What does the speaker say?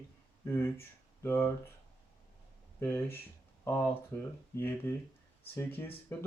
3, 4, 5, 6, 7, 8 ve